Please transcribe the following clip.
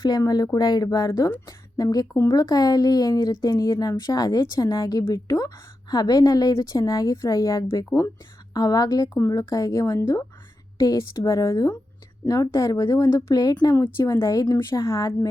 ಫ್ಲೇಮಲ್ಲೂ ಕೂಡ ಇಡಬಾರ್ದು. ನಮಗೆ ಕುಂಬಳಕಾಯಲ್ಲಿ ಏನಿರುತ್ತೆ ನೀರಿನ ಅಂಶ ಅದೇ ಚೆನ್ನಾಗಿ ಬಿಟ್ಟು ಹಬೆನಲ್ಲೇ ಇದು ಚೆನ್ನಾಗಿ ಫ್ರೈ ಆಗಬೇಕು. ಆವಾಗಲೇ ಕುಂಬಳಕಾಯಿಗೆ ಒಂದು ಟೇಸ್ಟ್ ಬರೋದು. ನೋಡ್ತಾ ಇರ್ಬೋದು, ಒಂದು ಪ್ಲೇಟ್ನ ಮುಚ್ಚಿ ಒಂದು 5 ನಿಮಿಷ ಆದಮೇಲೆ.